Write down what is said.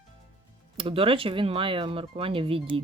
До речі, він має маркування VD.